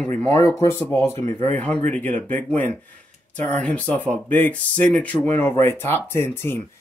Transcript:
Mario Cristobal is going to be very hungry to get a big win, to earn himself a big signature win over a top 10 team.